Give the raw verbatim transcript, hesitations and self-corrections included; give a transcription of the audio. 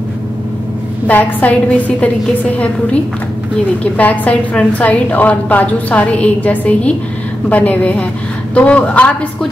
Back side भी इसी तरीके से है पूरी। ये देखिए back side, front side और बाजू सारे एक जैसे ही बने हुए हैं। तो आप इसको